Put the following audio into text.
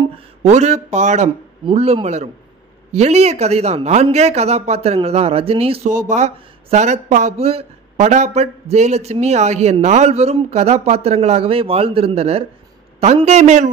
ஒரு பாடம் முள்ளும் மலரும். எளிய கதை தான், நான்கே கதாபாத்திரங்கள் தான். ரஜினி, சோபா, சரத்பாபு, படாபட், ஜெயலட்சுமி ஆகிய நால்வரும் கதாபாத்திரங்களாகவே வாழ்ந்திருந்தனர். தங்கை மேல்